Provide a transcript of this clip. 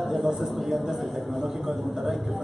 De dos estudiantes del Tecnológico de Monterrey que